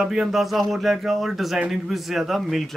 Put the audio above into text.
भी अंदाजा हो जाएगा और डिजाइनिंग भी ज्यादा मिल जाएगी।